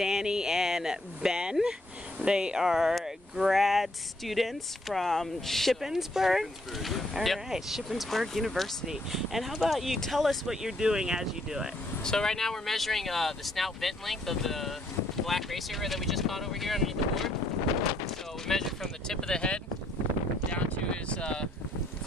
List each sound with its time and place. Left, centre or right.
0.0 s speech: centre
5.8 s speech: centre
12.0 s speech: centre
18.5 s speech: centre
20.5 s a sound: left